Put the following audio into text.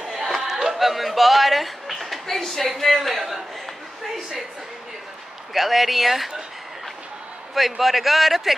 Vamos embora. Não tem jeito, né, Helena? Não tem jeito essa menina. Galerinha, vou embora agora.